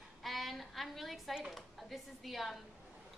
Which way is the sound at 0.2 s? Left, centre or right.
Centre.